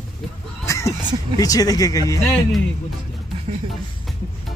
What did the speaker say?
पीछे देखेगा ये। नहीं नहीं, कुछ।